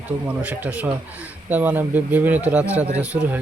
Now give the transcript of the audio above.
মানুষ একটা মানে বিভিন্ন রাত্রে রাত্রে চুরি হয়।